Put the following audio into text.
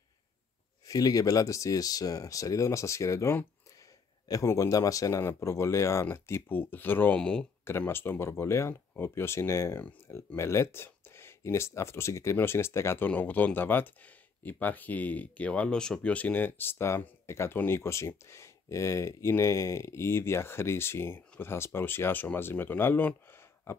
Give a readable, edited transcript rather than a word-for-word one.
Φίλοι και πελάτες της σελίδας μας, σας χαιρετώ. Έχουμε κοντά μας έναν προβολέα τύπου δρόμου, κρεμαστόν προβολέα, ο οποίος είναι με LED. Αυτό συγκεκριμένος είναι στα 180 W. Υπάρχει και ο άλλος, ο οποίος είναι στα 120. Είναι η ίδια χρήση που θα σας παρουσιάσω μαζί με τον άλλον.